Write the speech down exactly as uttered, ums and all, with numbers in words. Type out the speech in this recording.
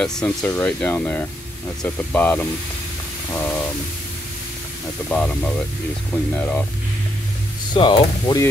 That sensor right down there, that's at the bottom, um, at the bottom of it. You just clean that off. So what do you